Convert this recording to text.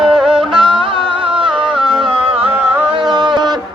না।